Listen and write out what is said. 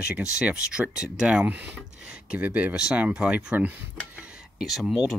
As you can see, I've stripped it down, give it a bit of a sandpaper, and it's a modern